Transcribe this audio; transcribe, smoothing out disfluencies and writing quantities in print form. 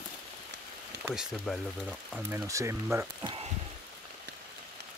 Questo è bello però, almeno sembra.